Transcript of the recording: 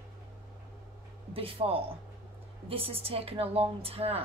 before. This has taken a long time.